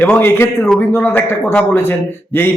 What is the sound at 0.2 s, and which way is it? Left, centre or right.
Speech, left.